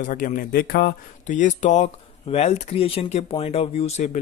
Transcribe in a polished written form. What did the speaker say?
जैसा कि हमने देखा तो ये stock wealth creation के point of view से।